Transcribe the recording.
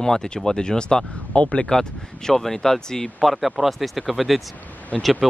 Jumate, ceva de genul ăsta, au plecat și au venit alții. Partea proastă este că, vedeți, începe.